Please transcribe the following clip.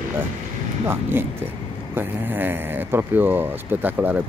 No, niente, è proprio spettacolare.